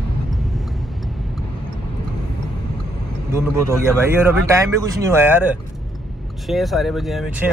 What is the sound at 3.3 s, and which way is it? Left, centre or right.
Speech, centre.